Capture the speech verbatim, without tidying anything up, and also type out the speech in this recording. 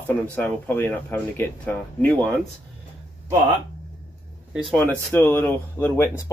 On them, so we'll probably end up having to get uh, new ones. But this one is still a little, little wet and